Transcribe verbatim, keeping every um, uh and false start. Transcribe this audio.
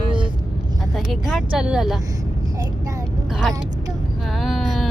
आता हे घाट चालू झाला, घाट. हा.